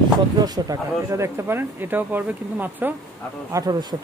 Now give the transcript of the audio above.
1700 টাকা। এটা দেখতে পারেন, এটাও পড়বে কিন্তু মাত্র 1800।